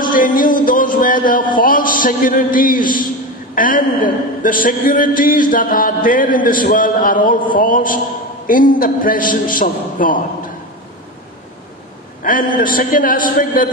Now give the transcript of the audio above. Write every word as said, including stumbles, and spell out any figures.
They knew those were the false securities, and the securities that are there in this world are all false in the presence of God. And the second aspect that